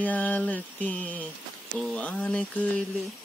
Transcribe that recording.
Alakti o ane kuile.